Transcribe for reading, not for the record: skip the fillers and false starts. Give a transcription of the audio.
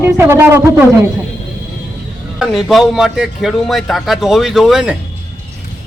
દિવસે વધારો થતો જાય છે. નિભાવવા માટે ખેડૂમાં તાકાત હોવી જોવે ને.